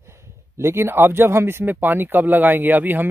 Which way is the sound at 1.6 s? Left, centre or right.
Right.